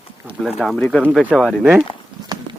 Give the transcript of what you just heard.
आपल्या डांबरीकरणपेक्षा भारी नाही.